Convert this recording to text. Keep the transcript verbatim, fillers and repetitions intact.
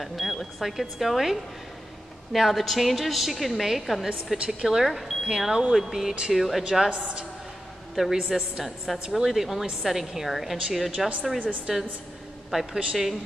And it looks like it's going. Now the changes she can make on this particular panel would be to adjust the resistance. That's really the only setting here. And she'd adjust the resistance by pushing.